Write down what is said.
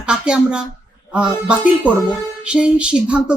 কাকে আমরা বাতিল করব সেই সিদ্ধান্ত।